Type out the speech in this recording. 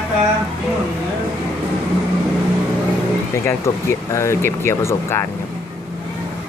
เป็นการเก็บเกี่ยวประสบการณ์ครับ